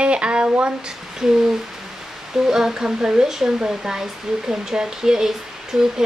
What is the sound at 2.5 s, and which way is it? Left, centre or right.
Speech, centre.